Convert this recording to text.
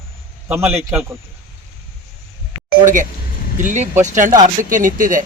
ತಮ್ಮಲ್ಲಿ ಕೇಳ್ಕೊಳ್ತೀವಿ. ಕೊಡುಗೆ ಇಲ್ಲಿ ಬಸ್ ಸ್ಟ್ಯಾಂಡ್ ಅರ್ಧಕ್ಕೆ ನಿಂತಿದೆ.